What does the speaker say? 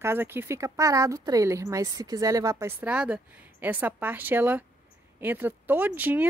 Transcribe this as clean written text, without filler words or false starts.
Caso aqui fica parado o trailer, mas se quiser levar para a estrada, essa parte ela entra todinha.